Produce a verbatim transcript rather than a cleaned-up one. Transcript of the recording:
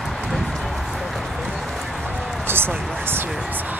Just like last year.